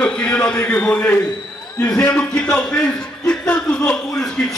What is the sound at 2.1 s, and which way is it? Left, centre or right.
A man's voice, centre.